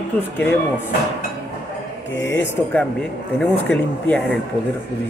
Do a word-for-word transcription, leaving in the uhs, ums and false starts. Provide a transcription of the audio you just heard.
Nosotros queremos que esto cambie, tenemos que limpiar el Poder Judicial.